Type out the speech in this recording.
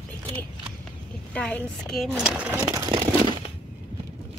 देखिए टाइल्स के नीचे।